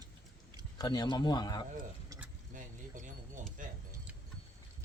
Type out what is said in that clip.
ข้าวเหนียวมะม่วงครับ เออ แม่นนี่ข้าวเหนียวมะม่วงแซ่บเลย